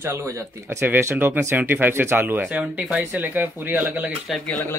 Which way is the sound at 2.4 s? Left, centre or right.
Right.